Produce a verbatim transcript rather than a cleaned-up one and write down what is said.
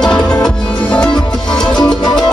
(no speech)